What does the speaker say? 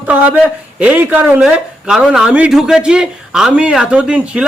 হবে এই কারণে, কারণ আমি ঢুকেছি, আমি এতদিন ছিলাম।